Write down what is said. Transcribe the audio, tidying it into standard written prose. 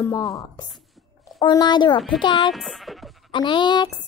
Mobs. Or neither a pickaxe, an axe.